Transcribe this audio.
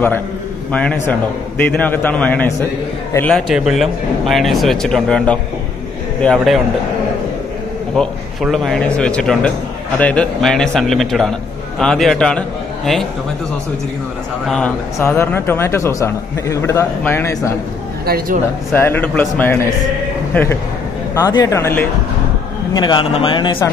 പറയാം. മയണൈസ് കണ്ടോ? ഇത് ഇതിനകത്താണ് മയണൈസ്. എല്ലാ ടേബിളിലും മയണൈസ് വെച്ചിട്ടുണ്ട് കണ്ടോ? ഇത് അവിടെയുണ്ട്. അപ്പോൾ ഫുള്ള് മയണൈസ് വെച്ചിട്ടുണ്ട്. അതായത് മയണൈസ് അൺലിമിറ്റഡ് ആണ്. ആദ്യമായിട്ടാണ്. ടൊമാറ്റോ സോസ് വെച്ചിരിക്കുന്ന പോലെ. ആ, സാധാരണ ടൊമാറ്റോ സോസാണ്, ഇവിടുത്തെ മയണൈസ് ആണ്. കഴിച്ചോളാം. Salad plus mayonnaise. ആദ്യമായിട്ടാണല്ലേ ഇങ്ങനെ കാണുന്ന മയണൈസ്.